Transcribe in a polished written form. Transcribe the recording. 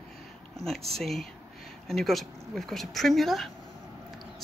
And let's see. And we've got a primula.